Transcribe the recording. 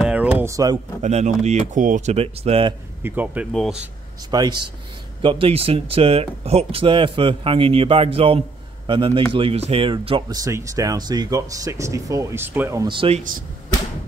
There also, and then under your quarter bits there you've got a bit more space. Got decent hooks there for hanging your bags on, and then these levers here drop the seats down, so you've got 60-40 split on the seats.